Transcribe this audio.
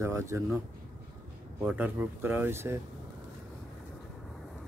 যাওয়ার জন্য ওয়াটারপ্রুফ করা হয়েছে।